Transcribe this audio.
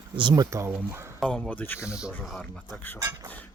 З металом. Металом водичка не дуже гарна, так що.